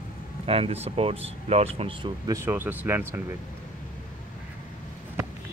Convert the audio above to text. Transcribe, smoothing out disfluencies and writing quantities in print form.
And this supports large phones too. This shows its length and width.